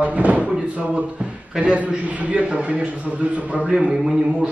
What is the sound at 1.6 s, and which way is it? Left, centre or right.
A man's voice, right.